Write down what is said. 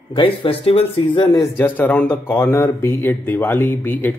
Guys, festival season is just around the corner, be it Diwali, be it